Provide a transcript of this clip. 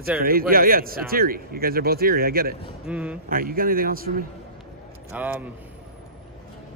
Crazy. Yeah, it's Erie. You guys are both Erie. I get it. Mm-hmm. All right, you got anything else for me?